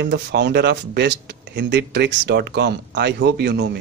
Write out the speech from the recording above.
Am the founder of besthinditricks.com. I hope you know me.